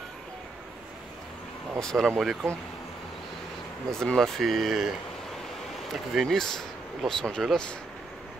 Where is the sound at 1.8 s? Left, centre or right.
Centre.